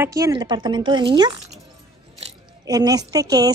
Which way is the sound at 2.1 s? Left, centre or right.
Centre.